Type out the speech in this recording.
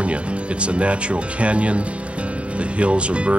It's a natural canyon. The hills are